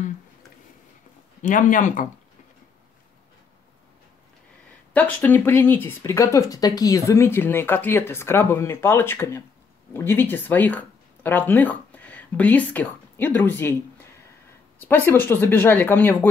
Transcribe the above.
Ням-нямка. Так что не поленитесь, приготовьте такие изумительные котлеты с крабовыми палочками. Удивите своих родных, близких и друзей. Спасибо, что забежали ко мне в гости.